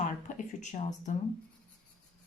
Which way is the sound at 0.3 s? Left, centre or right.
Left.